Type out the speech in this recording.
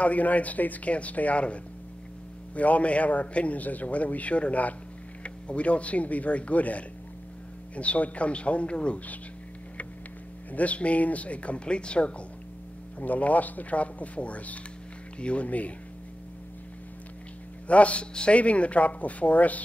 The United States can't stay out of it. We all may have our opinions as to whether we should or not, but we don't seem to be very good at it. And so it comes home to roost. And this means a complete circle from the loss of the tropical forests to you and me. Thus, saving the tropical forests